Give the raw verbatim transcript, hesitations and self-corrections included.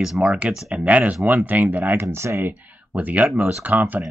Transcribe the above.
Markets, and that is one thing that I can say with the utmost confidence.